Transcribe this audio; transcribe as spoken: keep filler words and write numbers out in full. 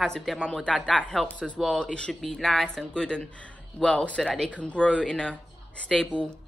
With their mum or dad, that helps as well. It should be nice and good and well so that they can grow in a stable.